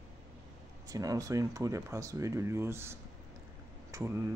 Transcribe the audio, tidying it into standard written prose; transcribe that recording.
You can also input a password you'll use to